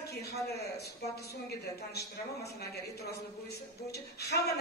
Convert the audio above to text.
Keyin hali suhbatni so'ngida tanishtiraman, masalan, agar e'tirozlar bo'yicha hamma.